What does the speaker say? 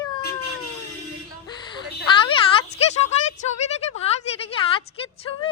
আমি আজকে সকালের ছবি দেখে ভাবছি এটা কি আজকের ছবি?